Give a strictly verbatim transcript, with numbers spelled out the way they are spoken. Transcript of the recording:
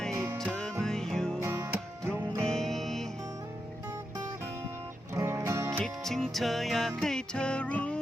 เธอมาอยู่ตรงนี้ คิดถึงเธออยากให้เธอรู้